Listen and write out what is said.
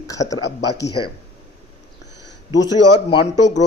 खतरा बाकी है। दूसरी ओर मॉन्टो।